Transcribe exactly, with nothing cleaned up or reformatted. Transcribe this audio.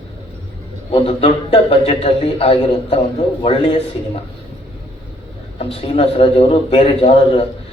ಒಂದು ದೊಡ್ಡ ಬಜೆಟಲ್ಲಿ ಆಗಿರುವಂಥ ಒಂದು ಒಳ್ಳೆಯ ಸಿನಿಮಾ. ನಮ್ಮ ಶ್ರೀನಿವಾಸ ರಾಜ್ ಅವರು ಬೇರೆ ಜಾನರ್.